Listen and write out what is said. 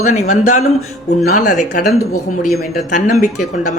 சோதனை வந்தாலும் உன்னால் அதை கடந்து போக முடியும் என்ற தன்னம்பிக்கை கொண்ட.